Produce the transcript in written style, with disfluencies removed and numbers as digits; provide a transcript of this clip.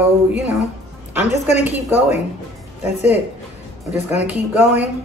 You know, I'm just gonna keep going. That's it. I'm just gonna keep going.